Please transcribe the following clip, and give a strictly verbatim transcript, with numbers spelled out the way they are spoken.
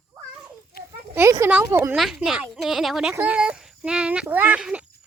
นี่คือน้องผมนะเนี่ยเนี่ยเนี่ยคนนี้คนนี้เนี่ยเนี่ยเนี่ย